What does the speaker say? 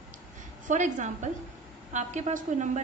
For example, आपके पास कोई number.